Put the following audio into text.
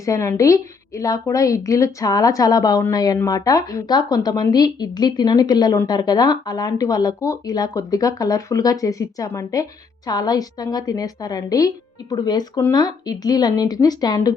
వేసానండి. ఇలా కూడా ఇడ్లీలు చాలా చాలా బాగున్నాయి అన్నమాట. ఇంకా కొంతమంది ఇడ్లీ తినని పిల్లలు ఉంటారు కదా, అలాంటి వాళ్ళకు ఇలా కొద్దిగా కలర్ఫుల్గా చేసి ఇచ్చామంటే చాలా ఇష్టంగా తినేస్తారండి. ఇప్పుడు వేసుకున్న ఇడ్లీలన్నింటినీ స్టాండ్కి.